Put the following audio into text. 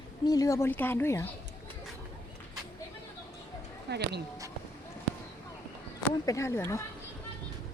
มีเรือบริการด้วยเหรอ น่าจะมี เพราะมันเป็นท่าเรือเนาะ